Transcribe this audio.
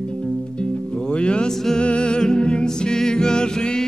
Voy a hacerme un cigarrillo.